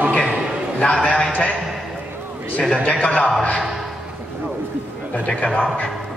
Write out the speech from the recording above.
OK. La vérité, c'est le décollage. Le décollage.